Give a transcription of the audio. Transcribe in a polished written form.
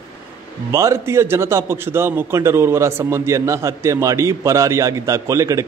ಭಾರತೀಯ ಜನತಾ ಪಕ್ಷದ ಮುಖಂಡರೋರ್ವರ ಸಂಬಂಧಿಯನ್ನ ಹತ್ಯೆ ಮಾಡಿ ಪರಾರಿಯಾಗಿದ್ದ ಕೊಲೆಗಡುಕ.